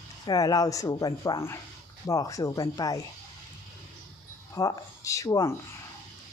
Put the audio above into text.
ก็เล่าสู่กันฟัง บอกสู่กันไป เพราะช่วง